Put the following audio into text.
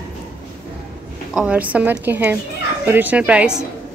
और समर के हैं ओरिजिनल प्राइस।